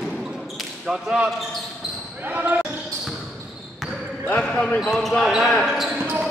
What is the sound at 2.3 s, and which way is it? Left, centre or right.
Speech, centre.